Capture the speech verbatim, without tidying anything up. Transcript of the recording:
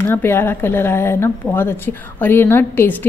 इतना प्यारा कलर आया है ना, बहुत अच्छी। और ये ना टेस्टी।